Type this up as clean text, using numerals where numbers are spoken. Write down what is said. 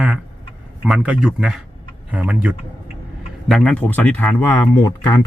มันก็หยุดนะ มันหยุด ดังนั้นผมสันนิษฐานว่าโหมดการ